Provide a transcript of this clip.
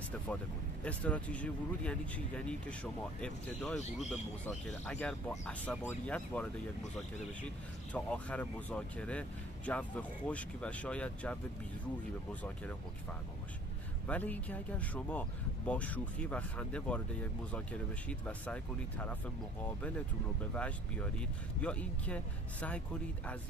استفاده کنید. استراتژی ورود یعنی چی؟ یعنی که شما ابتدای ورود به مذاکره اگر با عصبانیت وارد یک مذاکره بشید، تا آخر مذاکره جو خشک و شاید جو بیروحی به مذاکره حکم فرما باشه. ولی اینکه اگر شما با شوخی و خنده وارد یک مذاکره بشید و سعی کنید طرف مقابلتون رو به وجد بیارید، یا اینکه سعی کنید از